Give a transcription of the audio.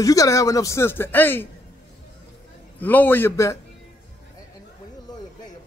You got to have enough sense to A, lower your bet. And when you lower your bet, you're